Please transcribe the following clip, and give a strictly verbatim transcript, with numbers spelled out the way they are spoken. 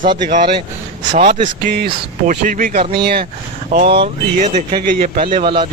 साथ दिखा रहे हैं, साथ इसकी पोशिश भी करनी है। और ये देखें कि ये पहले वाला।